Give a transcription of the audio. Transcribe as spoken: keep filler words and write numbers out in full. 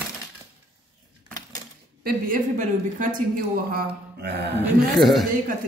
Baby, everybody will be cutting his or her. Buri muntu wese azajya yikatira.